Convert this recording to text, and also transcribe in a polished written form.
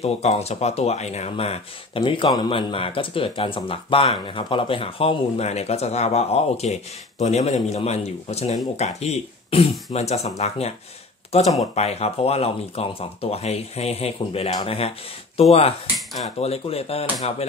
ตัวกรองเฉพาะตัวไอ้น้ำมา แต่ไม่มีกรองน้ำมันมาก็จะเกิดการสำลักบ้างนะครับพอเราไปหาข้อมูลมาเนี่ยก็จะทราบว่าอ๋อโอเค ตัวนี้มันจะมีน้ำมันอยู่ เพราะฉะนั้นโอกาสที่ มันจะสำลักเนี่ย ก็จะหมดไปครับ เพราะว่าเรามีกรอง 2 ตัวให้คุณไปแล้วนะฮะตัว regulator นะครับเวลา